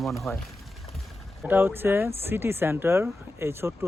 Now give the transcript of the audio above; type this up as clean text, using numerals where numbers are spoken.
মনে হয়। এটা হচ্ছে সিটি সেন্টার। এই ছোট্ট।